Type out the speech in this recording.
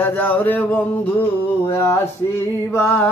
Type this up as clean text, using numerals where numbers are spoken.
যাও রে বন্ধু আসিবা।